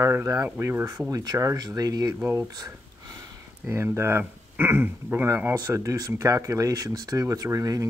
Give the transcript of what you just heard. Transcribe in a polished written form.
Started out, we were fully charged at 88 volts, and we're going to also do some calculations too with the remaining.